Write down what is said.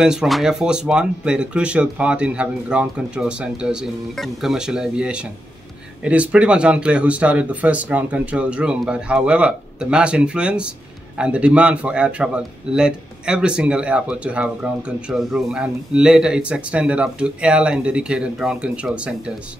From Air Force One played a crucial part in having ground control centers in commercial aviation. It is pretty much unclear who started the first ground control room, but however, the mass influence and the demand for air travel led every single airport to have a ground control room, and later it's extended up to airline dedicated ground control centers.